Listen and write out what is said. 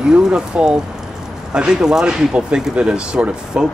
Beautiful. I think a lot of people think of it as sort of folk.